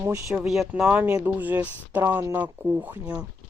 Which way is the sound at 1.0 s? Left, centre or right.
Centre.